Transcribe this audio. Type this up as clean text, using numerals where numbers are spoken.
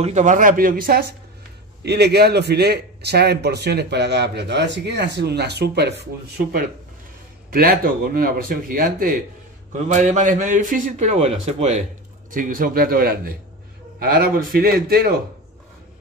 Poquito más rápido quizás. Y le quedan los filés ya en porciones para cada plato. Ahora, si quieren hacer un super plato con una porción gigante, con un alemán es medio difícil, pero bueno, se puede. Sin que sea un plato grande. Agarramos el filé entero.